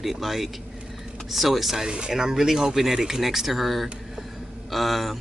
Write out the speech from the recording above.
Like, so excited. And I'm really hoping that it connects to her.